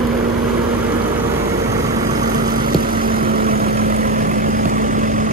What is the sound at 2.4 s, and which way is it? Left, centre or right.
Vehicle, right.